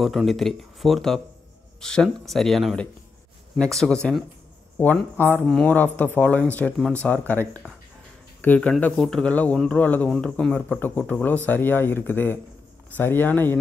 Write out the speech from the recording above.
423. Fourth option சரியான விடை. Next question, one or more of the following statements are correct. கீழ்கண்ட கூற்றுகளில் ஒன்றோ அல்லது ஒன்றுக்கும் மேற்பட்ட கூற்றுகளோ சரியாக இருக்குது. சரியான இணை.